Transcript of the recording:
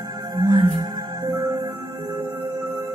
1.